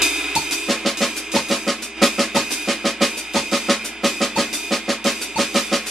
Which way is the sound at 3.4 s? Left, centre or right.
Centre.